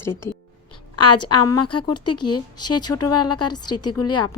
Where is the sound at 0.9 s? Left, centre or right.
Left.